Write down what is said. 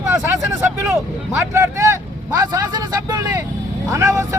మా శాసనసభ్యులు మాట్లాడితే మా శాసనసభ్యుల్ని అనవసర.